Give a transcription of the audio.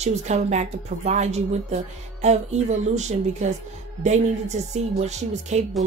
She was coming back to provide you with the evolution because they needed to see what she was capable.